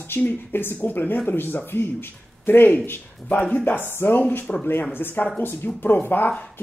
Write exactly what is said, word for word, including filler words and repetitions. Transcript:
Esse time, ele se complementa nos desafios. Três, validação dos problemas. Esse cara conseguiu provar que